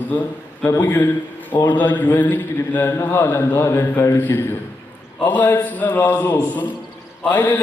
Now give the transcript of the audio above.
Ve bugün orada güvenlik birimlerine halen daha rehberlik ediyor. Allah hepsinden razı olsun. Aile.